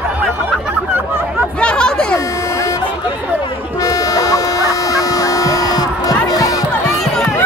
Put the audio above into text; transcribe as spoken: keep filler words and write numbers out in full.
Yeah, hold him.